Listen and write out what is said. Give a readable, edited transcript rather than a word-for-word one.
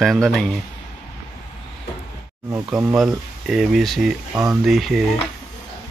नहीं है। मुकम्मल ABC आंदी है।